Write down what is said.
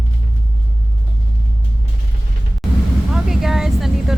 Okay guys, nandito